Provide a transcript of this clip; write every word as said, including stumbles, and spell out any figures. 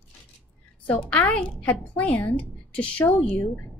So I had planned to show you